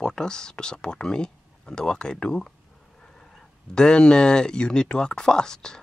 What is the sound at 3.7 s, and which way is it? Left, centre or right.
Speech, centre.